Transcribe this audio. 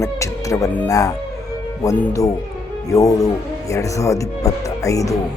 ನಕ್ಷತ್ರವನ್ನು 1/7/2025.